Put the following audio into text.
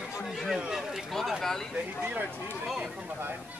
Golden Valley. He beat our team. They came from behind.